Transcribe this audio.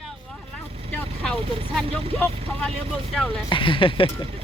เจ้าว่าเจ้าเฒ่าจนสั่นยกๆ เขาว่าเลี้ยวเบิ่งเจ้าเลย